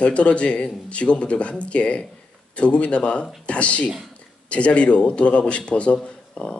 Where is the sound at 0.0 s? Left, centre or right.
Left.